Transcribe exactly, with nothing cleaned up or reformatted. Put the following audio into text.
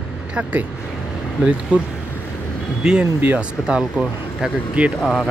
ठ्याक्कै ललितपुर बिएनबी अस्पतालको ठ्याक्कै गेट।